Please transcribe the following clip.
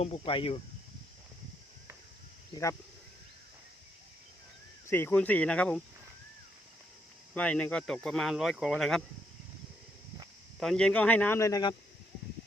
ปลูกไผ่อยู่ นี่ครับ4 คูณ 4นะครับผม ไร่หนึ่งก็ตกประมาณ100 กอนะครับ ตอนเย็นก็ให้น้ำเลยนะครับ